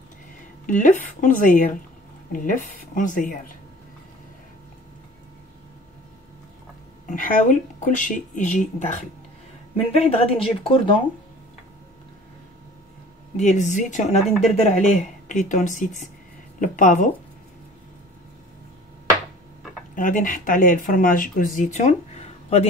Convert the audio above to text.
نلف ونزير، نلف ونزير، نحاول كل شيء يجي داخل. من بعد غادي نجيب cordon ديال الزيتون، غادي ندردر عليه plutôt نسيت ال pavot، غادي نحط عليه الفرماج والزيتون. غادي.